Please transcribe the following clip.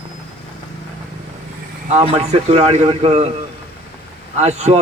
ആ മത്സ്യത്തൊഴിലാളികൾക്ക് ആശ്വാസം.